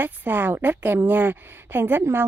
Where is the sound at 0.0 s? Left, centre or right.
Right.